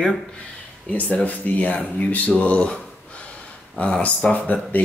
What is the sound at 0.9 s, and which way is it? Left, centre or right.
Speech, left.